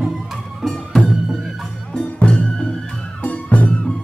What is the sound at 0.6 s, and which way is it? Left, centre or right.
Music, centre.